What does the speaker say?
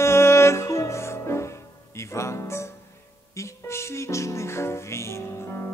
I wad, i ślicznych win.